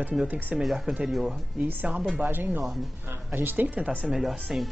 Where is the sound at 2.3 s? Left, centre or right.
Right.